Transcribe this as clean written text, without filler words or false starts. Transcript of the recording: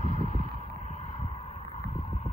(no speech)